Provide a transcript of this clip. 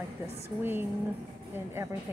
Like the swing and everything.